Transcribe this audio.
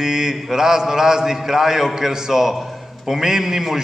Razno raznih krajev, ker so pomembni.